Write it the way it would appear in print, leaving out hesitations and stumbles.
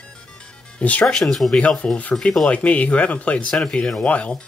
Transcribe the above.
Instructions will be helpful for people like me who haven't played Centipede in a while,